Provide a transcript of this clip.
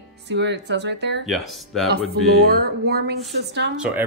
See what it says right there? Yes, that would be floor warming system. So